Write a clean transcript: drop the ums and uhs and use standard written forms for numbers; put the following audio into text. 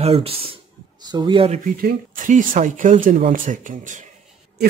Hertz. So we are repeating 3 cycles in 1 second.